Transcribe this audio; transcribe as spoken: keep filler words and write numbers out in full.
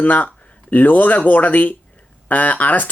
ലോക കോടതി അറസ്റ്റ്.